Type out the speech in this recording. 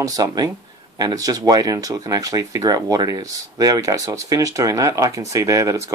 Something, and it's just waiting until it can actually figure out what it is. There we go. So it's finished doing that. I can see there that it's got